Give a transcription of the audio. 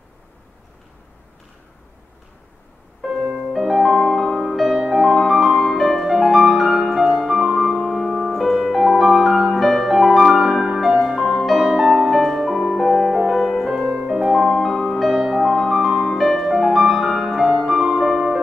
(no speech)